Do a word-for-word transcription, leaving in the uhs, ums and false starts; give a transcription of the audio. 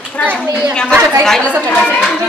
Zaczekaj, ale zaczekaj.